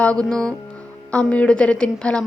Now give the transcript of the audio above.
ആകുന്നു. അമ്മയുടെ ഉദരത്തിൻ ഫലം.